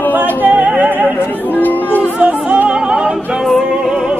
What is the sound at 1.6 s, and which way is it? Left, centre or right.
Music, left.